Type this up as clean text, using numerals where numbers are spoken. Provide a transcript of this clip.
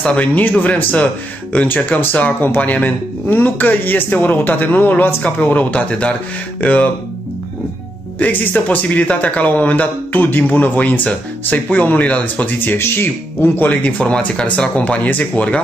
Noi nici nu vrem să încercăm să acompaniament. Nu că este o răutate, nu o luați ca pe o răutate, dar există posibilitatea ca la un moment dat tu, din bunăvoință, să-i pui omului la dispoziție și un coleg din formație care să-l acompanieze cu orga.